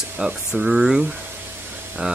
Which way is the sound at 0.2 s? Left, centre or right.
Centre.